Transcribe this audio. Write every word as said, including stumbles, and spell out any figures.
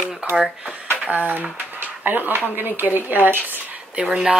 A car. Um, I don't know if I'm gonna get it yet. They were not.